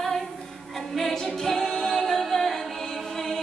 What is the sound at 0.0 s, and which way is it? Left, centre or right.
Female singing, centre.